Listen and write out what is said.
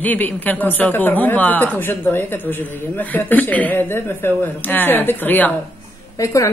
بامكانكم تجربوهم. كتوجد دغيا، كتوجد هي ما فيها حتى شي عذاب، ما فيها والو، كلشي عندك في الدار. يكون.